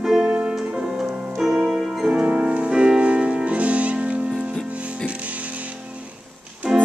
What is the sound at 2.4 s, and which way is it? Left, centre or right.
Music, right.